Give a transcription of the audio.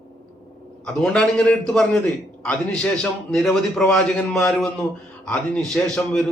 അതുകൊണ്ടാണ് ഇങ്ങനെ എടുത്തു പറഞ്ഞത്. അതിനുശേഷം നിരവധി പ്രവാചകന്മാർ വന്നു. അതിനുശേഷം വരുന്ന